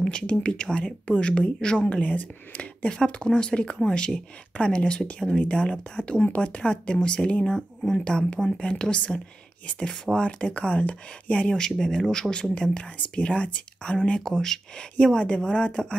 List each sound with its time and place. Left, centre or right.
0.1 s speech: left
1.9 s speech: left